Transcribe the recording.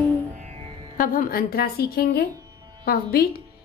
अब हम अंतरा सीखेंगे। Off beat.